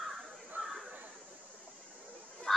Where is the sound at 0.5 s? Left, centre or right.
Right.